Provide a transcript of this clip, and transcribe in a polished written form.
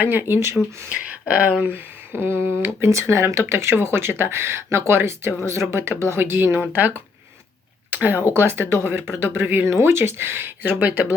Іншим пенсіонерам. Тобто, якщо ви хочете на користь зробити благодійну, так, укласти договір про добровільну участь, зробити.